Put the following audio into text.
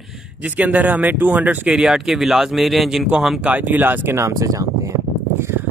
जिसके अंदर हमें 200 स्क्वायर यार्ड के विलाज मिल रहे हैं, जिनको हम कायद विलाज के नाम से जानते हैं।